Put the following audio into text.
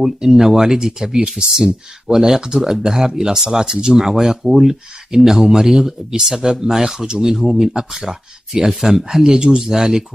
إن والدي كبير في السن ولا يقدر الذهاب إلى صلاة الجمعة، ويقول إنه مريض بسبب ما يخرج منه من أبخرة في الفم، هل يجوز ذلك؟